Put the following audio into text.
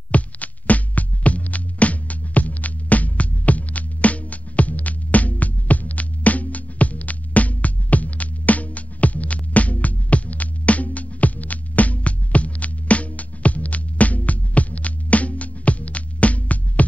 (no speech)